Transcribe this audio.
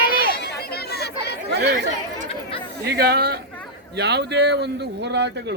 ಈಗ ಯಾವುದೇ ಒಂದು ಹೋರಾಟಗಳು.